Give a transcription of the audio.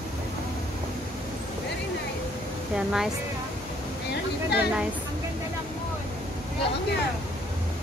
Very nice. Yeah, nice. Very nice. Ang ganda ng mall. Oo nga.